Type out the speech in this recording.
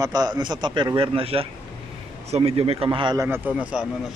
Nasa Tupperware na siya. So medyo may kamahalan na to, nasa ano na.